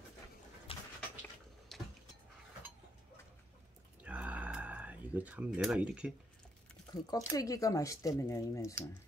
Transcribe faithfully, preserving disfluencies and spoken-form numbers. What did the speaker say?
야, 이거 참 내가 이렇게 그 껍데기가 맛있다면요, 이면수.